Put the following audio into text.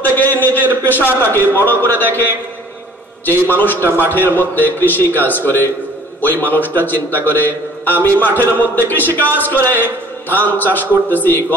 প্রত্যেকেই নিজের পেশাটাকে বড় করে দেখে। যেই মানুষটা মাঠের মধ্যে কৃষি কাজ করে, ওই মানুষটা চিন্তা করে, আমি মাঠের মধ্যে কৃষি কাজ করে ধান চাষ করতেছি,